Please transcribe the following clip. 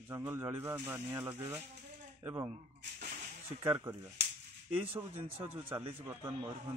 ଜଙ୍ଗଲ ଜଳିବା ବା ନିଆଁ ଲଗାଇବା ଏବଂ ଶିକାର କରିବା, ଏଇସବୁ ଜିନିଷ ଯେଉଁ ଚାଲିଛି ବର୍ତ୍ତମାନ ମୟୂରଭଞ୍ଜ।